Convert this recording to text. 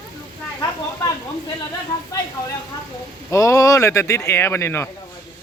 ครับผมบ้านผมเสร็จแล้วนะครับไฟเขาแล้วครับผม โอ้เลยแต่ติดแอร์บัดนี้เนาะ